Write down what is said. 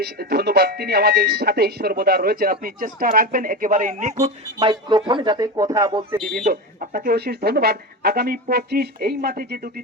ধন্যবাদ, তিনি আমাদের সাথেই সর্বদা রয়েছেন। আপনি চেষ্টা রাখবেন একেবারে নিখুঁত মাইক্রোফোনে যাতে কথা বলতে বিভিন্ন। আপনাকে অশেষ ধন্যবাদ। আগামী 25 এই মাঠে যে দুটি।